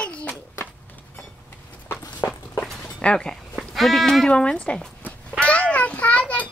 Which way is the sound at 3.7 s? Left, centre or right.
Centre.